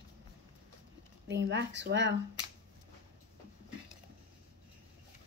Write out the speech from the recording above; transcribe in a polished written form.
VMAX, wow.